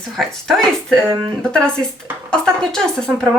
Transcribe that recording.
Słuchajcie, to jest, bo teraz jest, ostatnio często są promocje.